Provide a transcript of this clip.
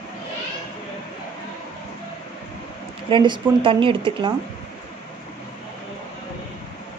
2 spoon தண்ணி எடுத்துக்கலாம்.